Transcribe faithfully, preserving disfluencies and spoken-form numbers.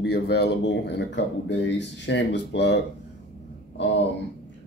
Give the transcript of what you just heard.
Be available in a couple days. Shameless plug. Um,